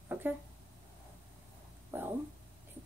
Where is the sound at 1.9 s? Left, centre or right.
Centre.